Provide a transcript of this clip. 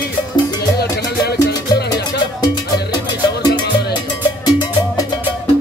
Y le ayuda al canal de Alex Aventuras y acá, al de Ritmo y Sabor Salvadoreño.